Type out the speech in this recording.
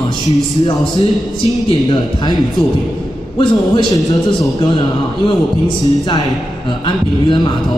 许石老师经典的台语作品。为什么我会选择这首歌呢？因为我平时在安平渔人码头。